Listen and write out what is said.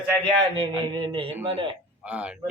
ใส่เดียวนี่ นี่ นี่ เห็นบ่เนี่ย